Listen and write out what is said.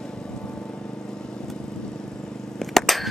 (no speech)